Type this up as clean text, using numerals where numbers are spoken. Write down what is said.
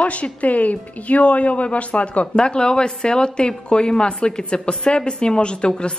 Washi tape, joj, ovo je baš slatko. Dakle, ovo je selotejp koji ima slikice po sebi, s njim možete ukrasiti.